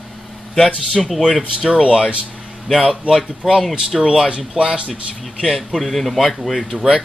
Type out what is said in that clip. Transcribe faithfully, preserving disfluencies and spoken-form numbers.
That's a simple way to sterilize. Now, like the problem with sterilizing plastics, if you can't put it in a microwave directly,